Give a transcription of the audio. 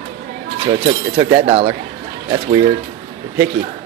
So it took that dollar. That's weird. They're picky.